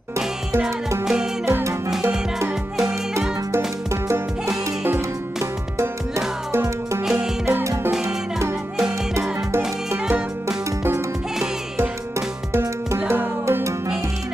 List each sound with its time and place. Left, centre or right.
3.2 s music: right
5.8 s music: right
13.1 s music: right